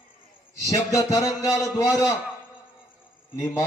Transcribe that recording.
శబ్ద తరంగాల ద్వారా నీ.